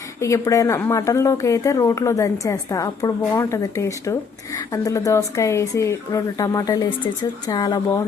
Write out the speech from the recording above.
ఇక ఎప్పుడైనా మటన్లోకి అయితే రోట్లో దంచేస్తా, అప్పుడు బాగుంటుంది టేస్ట్. అందులో దోసకాయ వేసి 2 టమాటాలు వేస్తే చాలా బాగుంటుంది.